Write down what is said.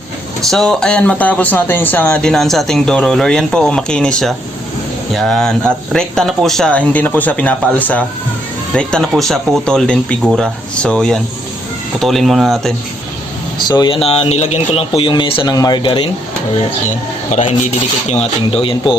So, ayan, matapos natin siya dinaan sa ating dough roller. Yan po, oh, makinis siya. Yan. At rekta na po siya, hindi na po siya pinapaalsa. Rekta na po siya, putol din figura. So, yan. Putulin muna natin. So, yan, nilagyan ko lang po yung mesa ng margarine. Or, yan, para hindi didikit yung ating dough. Yan po.